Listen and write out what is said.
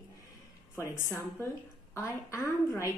For example, I am writing.